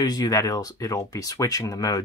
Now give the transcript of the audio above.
Shows you that it'll be switching the mode.